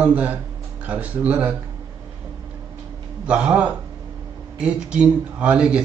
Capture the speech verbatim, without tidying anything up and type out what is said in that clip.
Da karıştırılarak daha etkin hale.